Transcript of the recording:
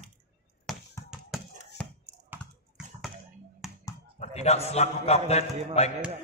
Tidak selaku kapten baik.